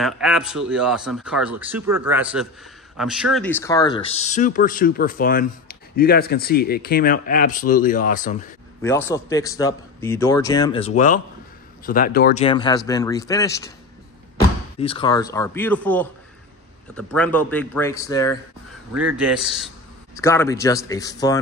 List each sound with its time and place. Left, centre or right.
0.0 s speech: centre; by 8.5 s left
8.8 s speech: centre; by 12.4 s left
12.4 s speech: centre
14.8 s speech: centre
18.9 s speech: centre